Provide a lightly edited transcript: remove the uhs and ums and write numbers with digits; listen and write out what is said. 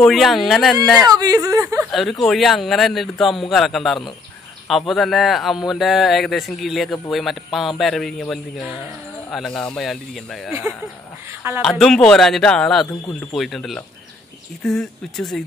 കോഴി അങ്ങനെ തന്നെ ഒരു കോഴി അങ്ങനെ തന്നെ എടുത്ത് അമ്മു കലക്കണ്ടായിരുന്നു. അപ്പൊ തന്നെ അമ്മുവിന്റെ ഏകദേശം കിളിയൊക്കെ പോയി, മറ്റേ പാമ്പ് അര വിഴുങ്ങിയ പോലെ അനങ്ങാൻ വയ്യാണ്ടിരിക്കണ്ട. അതും പോരാഞ്ഞിട്ട് ആള് അതും കൊണ്ടുപോയിട്ടുണ്ടല്ലോ. ഇത്.